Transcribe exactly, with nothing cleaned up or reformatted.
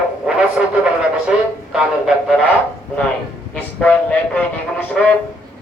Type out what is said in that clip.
ওনার চাইতে বাংলাদেশে কানের ডাক্তার আর নাই। স্কয়ার, ল্যাবএইড এগুলি সব।